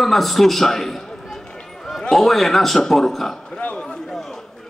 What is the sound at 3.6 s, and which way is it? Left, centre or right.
Speech, left.